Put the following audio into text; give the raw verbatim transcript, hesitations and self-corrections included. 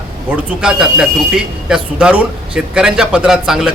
घोडचुका, त्यातल्या त्रुटी त्या सुधारून शेतकऱ्यांच्या पदरात चांगलं.